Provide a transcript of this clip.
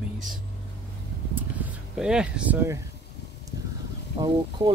But yeah, so I will call